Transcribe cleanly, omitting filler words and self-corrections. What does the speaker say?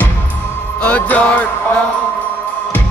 A dark house.